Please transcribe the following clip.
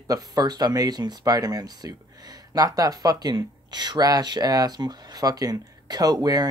The first Amazing Spider-Man suit. Not that fucking trash ass fucking coat wearing.